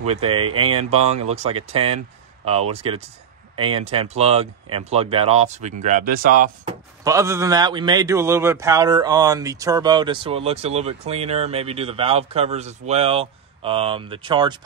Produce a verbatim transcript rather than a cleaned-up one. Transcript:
With a A N bung, it looks like a ten. Uh, we'll just get a A N ten plug and plug that off so we can grab this off. But other than that, we may do a little bit of powder on the turbo just so it looks a little bit cleaner. Maybe do the valve covers as well. Um, the charge